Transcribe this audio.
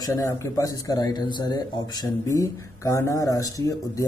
Option है आपके पास, इसका राइट आंसर है ऑप्शन बी, कान्हा राष्ट्रीय उद्यान।